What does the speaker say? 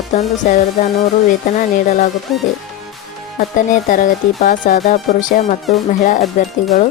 21,100 ವೇತನ ನೀಡಲಾಗುತ್ತದೆ. 10ನೇ ತರಗತಿ ಪಾಸಾದ ಪುರುಷ ಮತ್ತು ಮಹಿಳಾ ಅಭ್ಯರ್ಥಿಗಳು.